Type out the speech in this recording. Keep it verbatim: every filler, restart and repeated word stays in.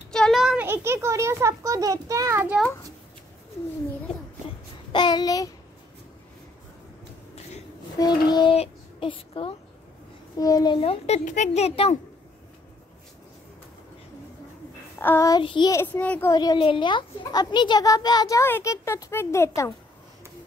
चलो हम एक एक ओरियो सबको देते हैं, आ जाओ। पहले फिर ये इसको ये ले लो, टूथपिक देता हूँ। और ये इसने एक ओरियो ले लिया। अपनी जगह पे आ जाओ, एक एक टूथपिक देता हूँ।